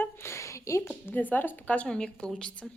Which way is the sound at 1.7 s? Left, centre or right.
Left.